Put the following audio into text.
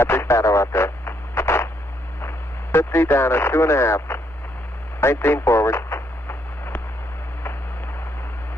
Got the shadow out there. 50 down at 2.5. 19 forward.